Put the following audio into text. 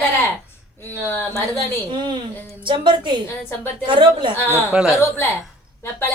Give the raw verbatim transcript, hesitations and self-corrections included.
ம், மருதாணி, ம், செம்பருத்தி, அஹ், செம்பருத்தி, கருவேப்பிலை. ஆ, கருவேப்பிலை, வெப்பலை.